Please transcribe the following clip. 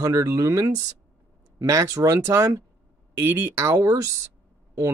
lumens. Max runtime, 80 hours on